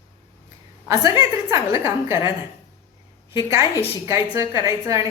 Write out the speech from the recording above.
असं काहीतरी चांगलं काम करा ना. हे काय हे शिकायचं, करायचं आणि.